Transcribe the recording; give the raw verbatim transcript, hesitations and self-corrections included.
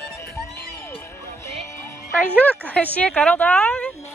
Are you a, is she a cuddle dog?